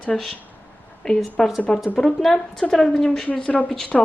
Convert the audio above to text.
Też jest bardzo, bardzo brudne. Co teraz będziemy musieli zrobić, to